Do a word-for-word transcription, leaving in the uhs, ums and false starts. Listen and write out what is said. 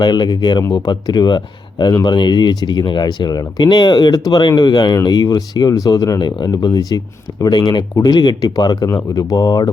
കടകളിലൊക്കെ കയറുമ്പോൾ പത്ത് രൂപ എന്നും പറഞ്ഞ് എഴുതി വെച്ചിരിക്കുന്ന കാഴ്ചകൾ കാണാം. പിന്നെ എടുത്തു പറയേണ്ട ഒരു കാര്യമാണ്, ഈ വൃശ്ചിക ഉത്സവത്തിനോട് അനുബന്ധിച്ച് ഇവിടെ ഇങ്ങനെ കുടിൽ കെട്ടി പാർക്കുന്ന ഒരുപാട്.